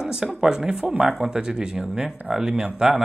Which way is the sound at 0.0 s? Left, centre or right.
Centre.